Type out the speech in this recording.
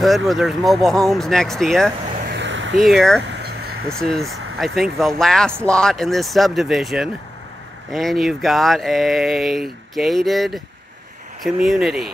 Where there's mobile homes next to you. Here, this is, I think, the last lot in this subdivision. And you've got a gated community.